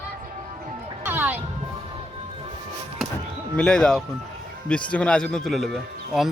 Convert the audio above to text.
মিলাই দাও এখন, বৃষ্টি যখন আসবে তো তুলে নেবে।